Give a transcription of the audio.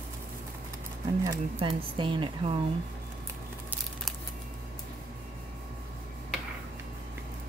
I'm having fun staying at home.